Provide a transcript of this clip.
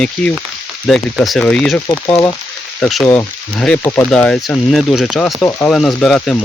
Декілька сироїжок попало. Так що гриб попадається не дуже часто, але назбирати можна.